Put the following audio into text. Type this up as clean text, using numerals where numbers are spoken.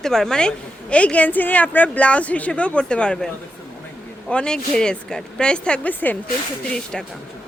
পারবেন, মানে এই গেঞ্জি নিয়ে আপনার ব্লাউজ হিসেবেও পরতে পারবেন। অনেক ঘেরে স্কার্ট, প্রাইস থাকবে সেম 330 টাকা।